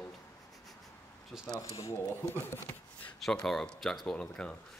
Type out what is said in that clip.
Just after the war. Shock horror, Jack's bought another car.